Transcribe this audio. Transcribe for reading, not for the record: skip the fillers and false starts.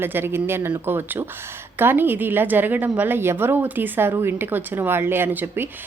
జరిగింది అని అనుకోవచ్చు. కానీ ఇది ఇలా జరగడం వల్ల ఎవరో తీశారు ఇంటికి వచ్చిన వాళ్ళే అని చెప్పి.